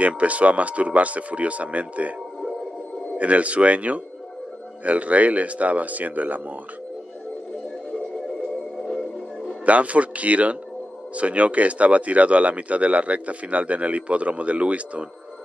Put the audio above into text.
Y empezó a masturbarse furiosamente. En el sueño, el rey le estaba haciendo el amor. Danforth Keaton soñó que estaba tirado a la mitad de la recta final en el hipódromo de Lewiston.